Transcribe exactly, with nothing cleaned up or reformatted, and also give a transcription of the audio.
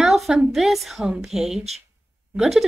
Now from this home page, go to the